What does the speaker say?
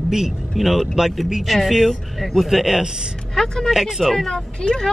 Beat, you know, like the beat you feel with the S. How come I can't turn off? Can you help?